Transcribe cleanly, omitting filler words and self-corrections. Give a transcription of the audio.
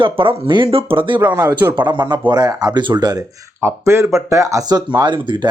அப்புறம் மீண்டும் பிரதீப் ரங்கநாதன் வச்சு ஒரு படம் பண்ண போகிறேன் அப்படின்னு சொல்லிட்டாரு. அப்பேற்பட்ட அஸ்வத் மாரிமுத்துக்கிட்ட.